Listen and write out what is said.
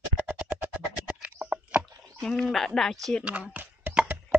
ខ្ញុំដាក់ជាតិមក។